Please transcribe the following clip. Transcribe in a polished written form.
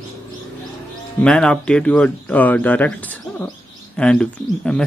Man update your directs and